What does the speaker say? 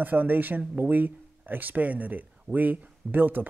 The foundation, but we expanded it. We built upon.